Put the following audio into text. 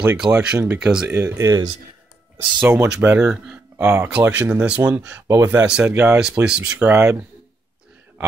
Complete Collection because it is so much better collection than this one. But with that said, guys, please subscribe.